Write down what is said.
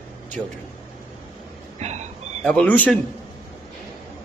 Children. Evolution.